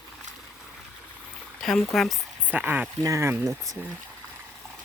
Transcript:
ทำความสะอาดน้ำนะจ๊ะ